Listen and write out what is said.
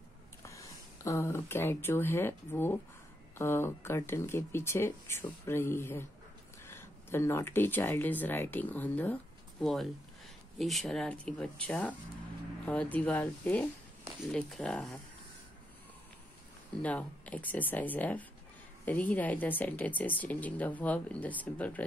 Cat जो है वो कर्टन के पीछे छुप रही है। The naughty child is writing on the wall. ये शरारती बच्चा दीवार पे लिख रहा है। Now exercise F. Rewrite the sentences changing the verb in the simple present.